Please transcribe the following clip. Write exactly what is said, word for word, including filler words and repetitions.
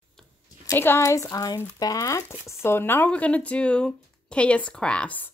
Hey guys, I'm back. So now we're gonna do K S Crafts.